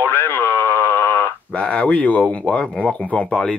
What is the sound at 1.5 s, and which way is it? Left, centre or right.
Speech, left.